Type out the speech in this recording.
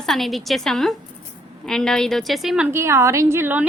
అనేది ఇచ్చేసాము. అండ్ ఇది వచ్చేసి మనకి ఆరెంజ్లోనే.